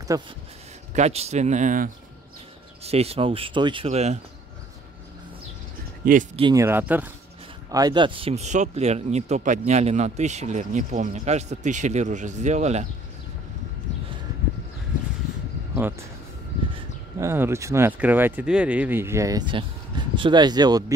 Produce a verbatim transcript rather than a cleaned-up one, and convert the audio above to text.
Качественная, сейсмоустойчивая. Есть генератор. Aidat семьсот лир, не то подняли на тысячу лир, не помню. Кажется, тысячу лир уже сделали. Вот. Ручной открываете дверь и въезжаете. Сюда сделают.